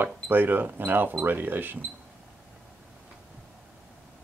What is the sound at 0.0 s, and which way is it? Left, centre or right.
Speech, right.